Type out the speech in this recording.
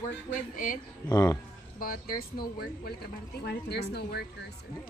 Work with it, but there's no work. Wala trabahante. There's no worker, sir.